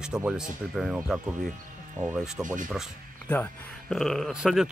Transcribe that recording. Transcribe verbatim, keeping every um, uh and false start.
Što bolje se pripremimo kako bi ovaj, što bolje prošli. Da. E, sad je